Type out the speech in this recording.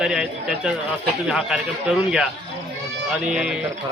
आहेत, त्यांच्या हस्ते तुम्ही हा कार्यक्रम करून घ्या आणि.